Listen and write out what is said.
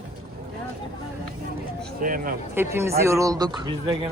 Hepimiz yorulduk. Biz de gene.